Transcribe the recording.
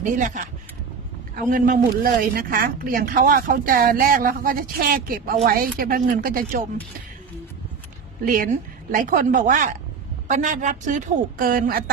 นี่แหละค่ะ เอาเงินมาหมุนเลยนะคะอย่างเขาอ่ะเขาจะแลกแล้วเขาก็จะแช่เก็บเอาไว้ใช่ไหมเงินก็จะจม เหรียญหลายคนบอกว่าป้านาฏรับซื้อถูกเกินอัต